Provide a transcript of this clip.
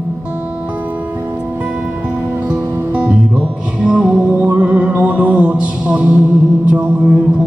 이렇게 홀로 천정을.